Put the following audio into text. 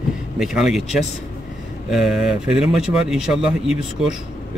Mekana geçeceğiz. Fener'in maçı var. İnşallah iyi bir skor.